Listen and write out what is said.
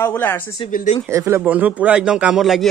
বোলে RCC building. এইফালে বন্ধু পুৰা একদম কামত লাগি।